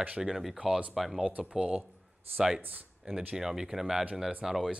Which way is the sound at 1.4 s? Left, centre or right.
Centre.